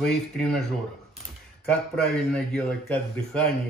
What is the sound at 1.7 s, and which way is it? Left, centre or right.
A man's voice, centre.